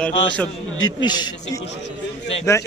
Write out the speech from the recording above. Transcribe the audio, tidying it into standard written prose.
Arkadaşlar bitmiş. Ben